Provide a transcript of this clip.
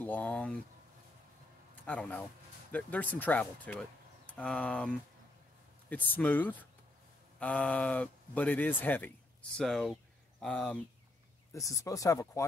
Long. I don't know. There's some travel to it. It's smooth, but it is heavy. So this is supposed to have a quad.